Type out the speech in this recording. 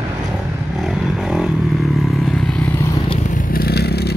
(no speech)